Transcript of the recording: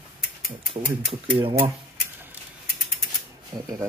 Cấu hình cực kỳ là ngon. Kể cả.